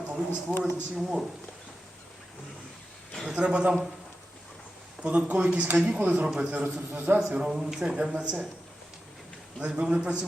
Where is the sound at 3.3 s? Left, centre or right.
Right.